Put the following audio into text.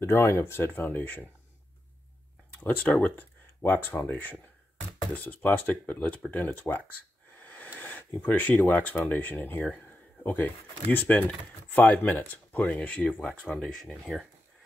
The drying of said foundation. Let's start with wax foundation. This is plastic, but let's pretend it's wax. You put a sheet of wax foundation in here. Okay, you spend 5 minutes putting a sheet of wax foundation in here.